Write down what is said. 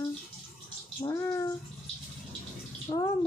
মা, ও।